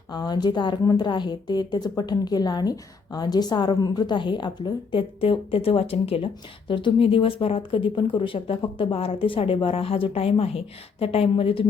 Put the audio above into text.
जे तारक मंत्र आहे ते त्याचं पठण केलं आणि जे सारामृत आहे आपलं त्याचं वाचन केलं. तर तुम्ही दिवसभरात कधी पण करू शकता. फक्त 12 ते 12:30 हा जो टाईम आहे त्या टाईममध्ये तुम्ही.